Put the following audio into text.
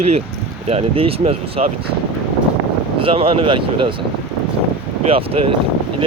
Yani değişmez bu, sabit. Zamanı belki biraz bir hafta.